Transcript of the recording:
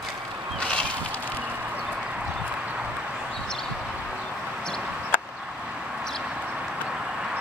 (no speech)